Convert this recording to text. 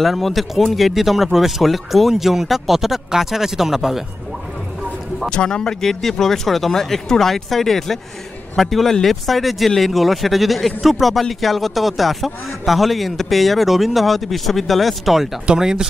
মেলার মধ্যে কোন গেট দিয়ে তোমরা প্রবেশ করলে কোন জোনটা কতটা কাছাকাছি তোমরা পাবে। 6 নম্বর গেট দিয়ে প্রবেশ করে তোমরা একটু রাইট সাইডে এসলে পার্টিকুলার লেফট সাইডের যে লেনগুলো সেটা যদি একটু প্রপারলি খেয়াল করতে করতে আসো তাহলে কিন্তু পেয়ে যাবে রবীন্দ্রভারতী বিশ্ববিদ্যালয়ের স্টলটা। তোমরা কিন্তু